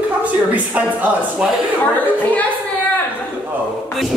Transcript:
Comes here besides us? Why? Our UPS man! Oh.